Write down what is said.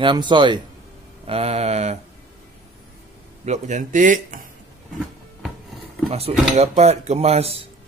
Nyamsoy. Blok cantik. Masuk dengan rapat, kemas.